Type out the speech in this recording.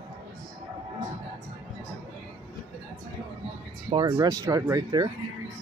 Bar and restaurant right there.